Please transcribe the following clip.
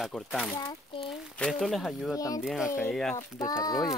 La cortamos. Esto les ayuda también a que ellas desarrollen.